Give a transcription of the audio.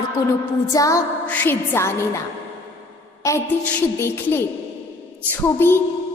কোনো পূজা সে জানে না। একদিন সে দেখলে ছবি।